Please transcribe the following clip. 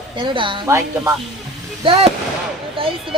என்னடா? வாங்கிக்கம்மா. டேய், ஐஸ்.